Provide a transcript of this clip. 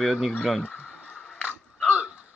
Od nich broń.